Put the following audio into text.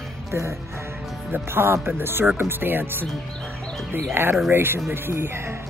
The pomp and the circumstance and the adoration that he